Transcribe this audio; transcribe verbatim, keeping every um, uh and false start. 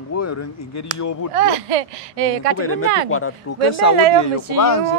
Engeri y'obudde. Eh, kati munnange bwe mbeerayo mu.